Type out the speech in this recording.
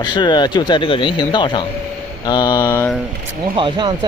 是就在这个人行道上，我好像在。